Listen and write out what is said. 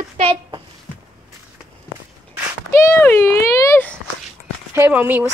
That there is. Hey, mommy, what's